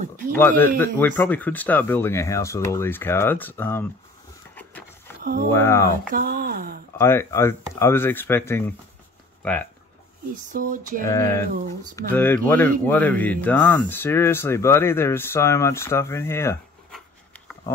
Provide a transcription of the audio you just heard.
Like we probably could start building a house with all these cards. Oh wow. My God. I was expecting that. He's so generous. Dude, what have you done? Seriously, buddy, there is so much stuff in here.